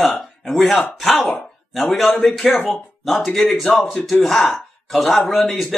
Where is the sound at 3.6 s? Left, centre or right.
Left.